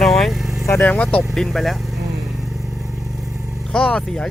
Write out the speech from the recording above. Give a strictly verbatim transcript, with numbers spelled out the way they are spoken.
น้อย แสดงว่าตบดินไปแล้ว อืม ข้อเสีย